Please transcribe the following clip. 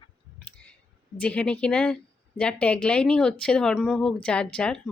যেখানে কিনা যার ট্যাগলাইনই হচ্ছে ধর্ম হোক যার যার।